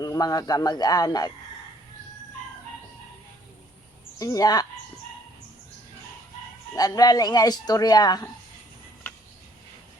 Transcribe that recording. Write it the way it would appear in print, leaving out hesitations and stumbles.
Mga kamag-anak. Nya, nga dali nga istorya.